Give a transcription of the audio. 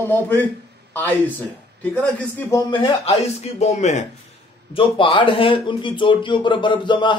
Of ice, ठीक है ना। किसकी फॉर्म में है? आइस की फॉर्म में है। जो पहाड़ है उनकी चोटियों पर बर्फ जमा।